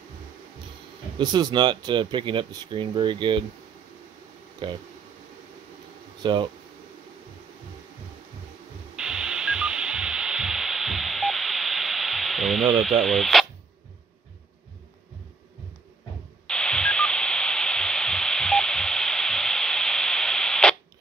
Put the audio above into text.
This is not picking up the screen very good. Okay. So we know that that works.